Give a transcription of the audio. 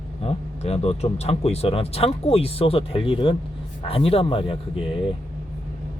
어? 그냥 너 좀 참고 있어라. 참고 있어서 될 일은 아니란 말이야, 그게.